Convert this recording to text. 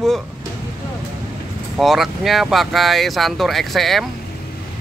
Bu. Foreknya pakai Suntour XCM.